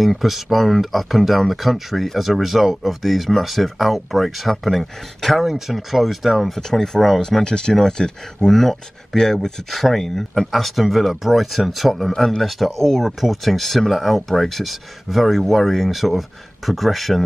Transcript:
Postponed up and down the country as a result of these massive outbreaks happening. Carrington closed down for 24 hours. Manchester United will not be able to train, and Aston Villa, Brighton, Tottenham and Leicester all reporting similar outbreaks. It's very worrying sort of progression.